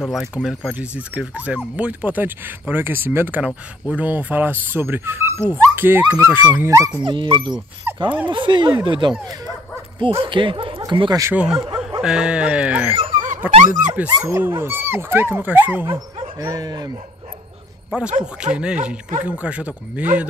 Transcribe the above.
Like, comenta, compartilha, se inscreva, que isso é muito importante para o enriquecimento do canal. Hoje vamos falar sobre por que que o meu cachorrinho tá com medo. Calma, filho, doidão. Por que que o meu cachorro tá com medo de pessoas? Por que que o meu cachorro é... Várias porquê, né, gente? Por que um cachorro tá com medo?